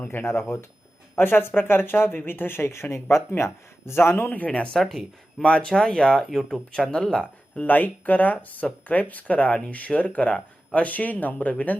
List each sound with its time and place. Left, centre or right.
0.0 s speech: left
0.3 s speech: left
1.1 s speech: left
3.9 s speech: left
4.3 s speech: left
4.8 s speech: centre
5.4 s speech: left
5.6 s speech: centre
6.2 s speech: centre
6.9 s speech: centre
7.6 s speech: left